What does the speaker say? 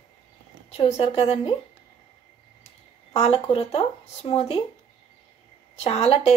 చూసారు కదండి, పాలకూరతో స్మూదీ చాలా.